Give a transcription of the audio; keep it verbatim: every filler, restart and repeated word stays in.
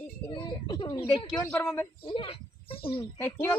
કઈ કયો ને પરમાબેન, કઈ કયો.